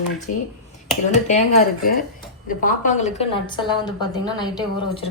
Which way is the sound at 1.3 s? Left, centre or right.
Left.